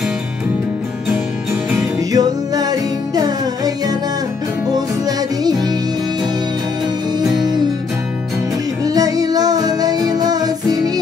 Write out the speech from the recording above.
Yo'llaringda yana bo'zladim. Laylo, Laylo, seni.